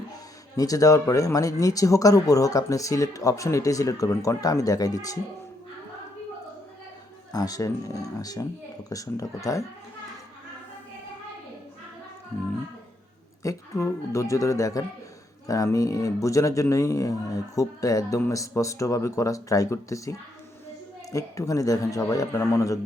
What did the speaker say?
নিচে যাওয়ার পরে, মানে নিচে হোক আর উপর হোক, আপনি সিলেক্ট অপশন এটাই সিলেক্ট করবেন। কোনটা আমি দেখাই দিচ্ছি। আসেন আসেন, লোকেশনটা কোথায়? একটু ধৈর্য ধরে দেখেন, কারণ আমি বোঝানোর জন্যই খুব একদম স্পষ্টভাবে করার ট্রাই করতেছি। একটুখানি দেখেন সবাই, আপনারা মনোযোগ।